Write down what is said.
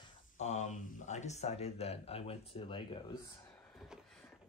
I decided that I went to Legos.